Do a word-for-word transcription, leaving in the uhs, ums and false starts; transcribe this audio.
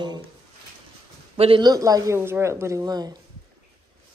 But it looked like it was wrapped, but it wasn't.